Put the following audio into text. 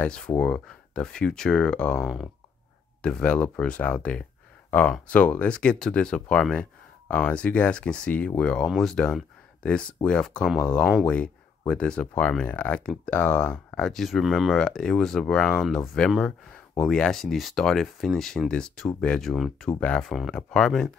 For the future developers out there. So let's get to this apartment. As you guys can see, we're almost done. We have come a long way with this apartment. I just remember it was around November when we actually started finishing this 2-bedroom, 2-bathroom apartment.